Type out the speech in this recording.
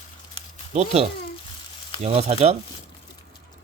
노트, 영어 사전.